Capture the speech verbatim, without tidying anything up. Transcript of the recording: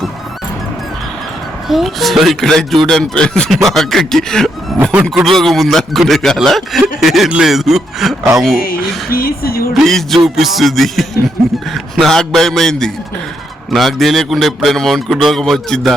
So ఇక్కడ చూడండి friends, మా అక్కకి వణుకుడు రోగం ఉందనుకునే కాల ఏం లేదు, ఆమె పీస్ చూడు. పీస్ చూపిస్తుంది. నాకు భయమైంది, నాకు తెలియకుండా ఎప్పుడైనా వణుకుడు రోగం వచ్చిందా.